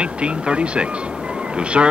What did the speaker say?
1936 to serve.